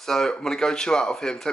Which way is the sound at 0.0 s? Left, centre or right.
Centre.